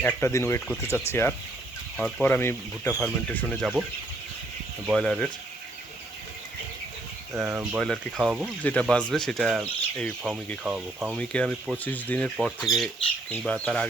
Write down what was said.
একটা দিন ওয়েট করতে চাচ্ছি আর হওয়ার পর আমি ভুট্টা ফার্মেন্টেশনে যাব, ব্রয়লারকে খাওয়াবো, যেটা বাঁচবে সেটা এই ফাউমিকে খাওয়াবো। ফাউমিকে আমি 25 দিনের পর থেকে কিংবা তার আগে।